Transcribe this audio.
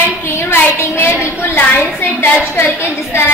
And clean writing में बिल्कुल line से टच करके जिस तरह।